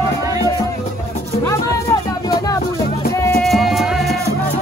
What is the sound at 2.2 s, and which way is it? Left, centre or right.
Music, centre.